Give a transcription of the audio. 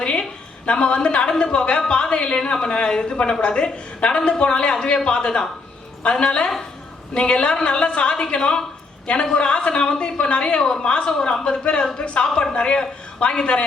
மாதிரி நம்ம வந்து நடந்து போக பாதை இல்லைன்னு நம்ம இது பண்ணக்கூடாது. நடந்து போனாலே அதுவே பாதை தான். அதனால நீங்கள் எல்லாரும் நல்லா சாதிக்கணும். எனக்கு ஒரு ஆசை, நான் வந்து இப்போ நிறைய ஒரு மாதம் ஒரு 50 பேர் 60 பேர் சாப்பாடு நிறைய வாங்கி தரேன்.